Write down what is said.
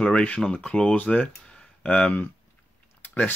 Coloration on the claws there. They're